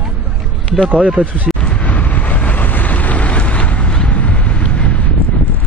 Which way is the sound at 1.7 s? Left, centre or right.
Left.